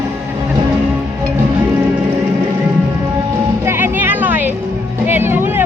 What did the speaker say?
แต่อันนี้อร่อย เห็นรู้เลย